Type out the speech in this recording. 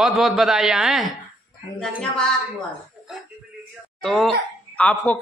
बहुत बहुत बधाइयाँ हैं। धन्यवाद। तो आपको।